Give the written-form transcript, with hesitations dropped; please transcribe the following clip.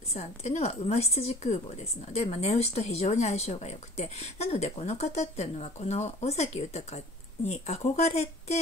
さんっていうのは馬羊空母ですので、根牛と非常に相性が良くて、なのでこの方っていうのはこの尾崎豊に憧れて。